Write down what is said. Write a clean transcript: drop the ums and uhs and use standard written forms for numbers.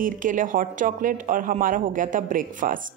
के लिए hot chocolate और हमारा हो गया था ब्रेकफास्ट।